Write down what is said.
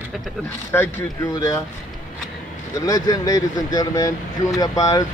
Thank you, Junior. The legend, ladies and gentlemen, Junior Byles.